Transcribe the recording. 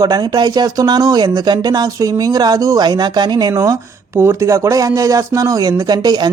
Try చేస్తున్నాను. ఎందుకంటే నాకు స్విమ్మింగ్ రాదు, అయినా కానీ నేను పూర్తిగా కూడా ఎంజాయ్ చేస్తున్నాను. ఎందుకంటే.